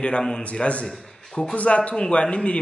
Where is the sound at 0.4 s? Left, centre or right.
Left.